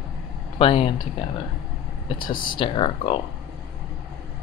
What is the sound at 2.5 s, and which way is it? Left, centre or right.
Speech, left.